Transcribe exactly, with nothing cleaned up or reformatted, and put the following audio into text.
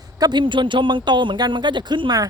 ก็พิมพ์ชวนชมบางโตเหมือนกันมันก็จะขึ้นมา